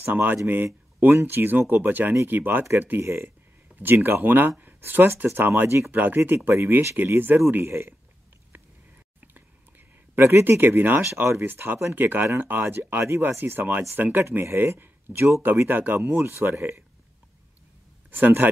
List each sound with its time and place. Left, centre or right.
0.1 s speech: right
7.0 s speech: right
10.1 s speech: right
10.6 s speech: right
15.7 s speech: right
18.1 s speech: right